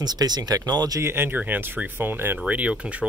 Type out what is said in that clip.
Pacing technology and your hands-free phone and radio control.